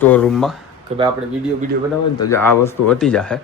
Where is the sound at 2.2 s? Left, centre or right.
Centre.